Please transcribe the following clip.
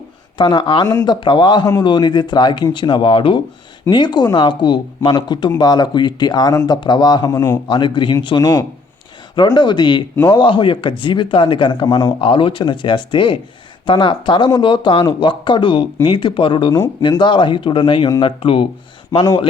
తన ఆనంద ప్రవాహములోనిది త్రాగించిన వాడు నీకు నాకు మన కుటుంబాలకు ఇట్టి ఆనంద ప్రవాహమును అనుగ్రహించును. రెండవది, నోవాహు యొక్క జీవితాన్ని గనక మనం ఆలోచన చేస్తే తన తరములో తాను ఒక్కడు నీతిపరుడును నిందారహితుడనై ఉన్నట్లు మనం.